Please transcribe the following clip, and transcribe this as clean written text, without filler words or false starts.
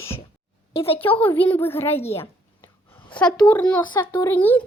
І за цього він виграє. Сатурно Сатурніто.